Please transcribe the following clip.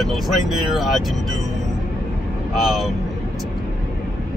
Nosed Reindeer. I can do.